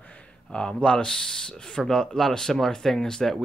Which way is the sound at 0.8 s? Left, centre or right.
Left.